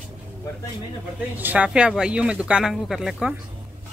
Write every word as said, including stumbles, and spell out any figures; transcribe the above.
शाफिया भाइयों में दुकान को कर ले को।